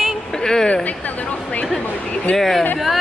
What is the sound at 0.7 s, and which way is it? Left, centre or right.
Speech, left.